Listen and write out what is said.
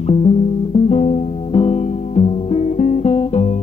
(no speech)